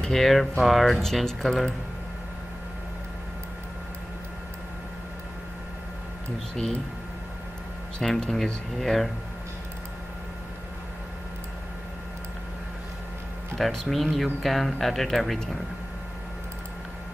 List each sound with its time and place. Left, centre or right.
0.0 s speech: centre
6.5 s speech: centre
8.0 s speech: centre
13.6 s speech: centre